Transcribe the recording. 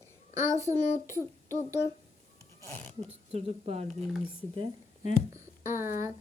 Ağzını tuttu. Oturtturduk Barbie'mizi de. Heh. Aa.